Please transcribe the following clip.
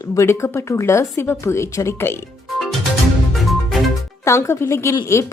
விடுக்கப்பட்டுள்ள சிவப்பு எச்சரிக்கை. தங்க விலையில்.